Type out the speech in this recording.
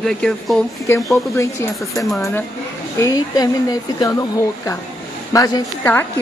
É que eu fiquei um pouco doentinha essa semana e terminei ficando rouca. Mas a gente tá aqui.